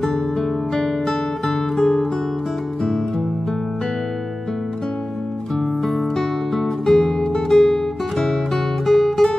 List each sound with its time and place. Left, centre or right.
0.0 s music: centre
5.9 s music: centre
8.8 s guitar: centre